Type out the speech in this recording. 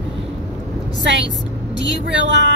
Saints, do you realize